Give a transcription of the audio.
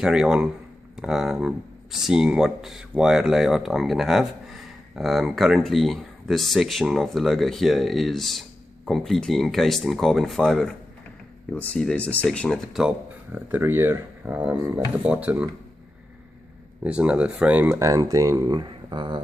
Carry on seeing what wire layout I'm going to have. Currently, this section of the logo here is completely encased in carbon fiber. You'll see there's a section at the top, at the rear, at the bottom. There's another frame, and then